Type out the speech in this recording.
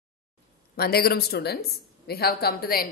Vande Gurum students, we have come to the end.